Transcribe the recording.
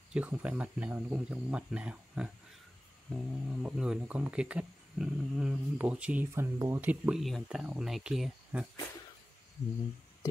Chứ không phải mặt nào nó cũng giống mặt nào ha. Mỗi người nó có một cái cách bố trí phân bố thiết bị tạo này kia ha.